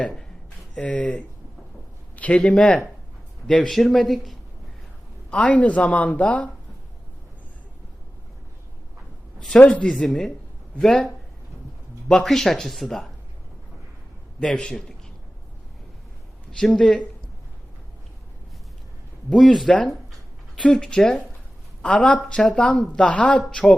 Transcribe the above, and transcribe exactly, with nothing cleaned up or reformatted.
E, kelime devşirmedik. Aynı zamanda söz dizimi ve bakış açısı da devşirdik. Şimdi bu yüzden Türkçe Arapçadan daha çok.